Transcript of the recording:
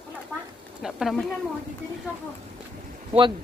Wala pa. Wala pa naman. Tingnan mo, dito ako. Wag.